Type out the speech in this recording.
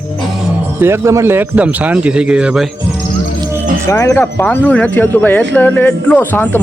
એકદમ એટલે એકદમ શાંતિ થઈ ગઈ છે ભાઈ. કાંઈ એટલે કાંઈ પાંદડું નથી હલતું ભાઈ, એટલે એટલે એટલો શાંત.